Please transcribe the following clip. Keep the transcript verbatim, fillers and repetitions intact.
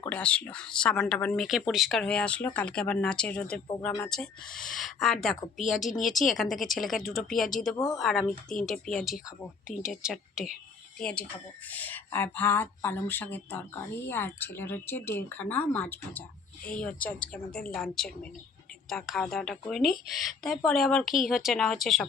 করে আসলো, সাবান টাবান মেখে পরিষ্কার হয়ে আসলো। কালকে আবার নাচের ওদের প্রোগ্রাম আছে। আর দেখো পেঁয়াজি নিয়েছি, এখান থেকে ছেলেকে দুটো পেঁয়াজি দেবো, আর আমি তিনটে পেঁয়াজি খাবো, তিনটে চারটে পেঁয়াজি খাবো। আর ভাত, পালং শাকের তরকারি, আর ছেলের হচ্ছে দেড়খানা মাছ ভাজা। এই হচ্ছে আজকে আমাদের লাঞ্চের মেনু। তা খাওয়া দাওয়াটা করে নিই, তারপরে আবার কী হচ্ছে না হচ্ছে সব।